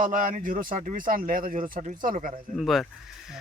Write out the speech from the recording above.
आलाय आणि 06020 आणलंय, आता 06020 चालू करायचं. बर.